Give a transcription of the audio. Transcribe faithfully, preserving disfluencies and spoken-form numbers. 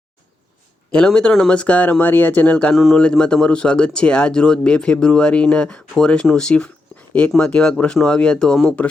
Hello મિત્રો, નમસ્કાર. અમારી આ ચેનલ કાનૂન નોલેજમાં તમારું સ્વાગત છે. આજ રોજ બે ફેબ્રુઆરીના ફોરેસ્ટનું શિફ્ટ એકમાં કેવા પ્રશ્નો આવ્યા, તો અમુક.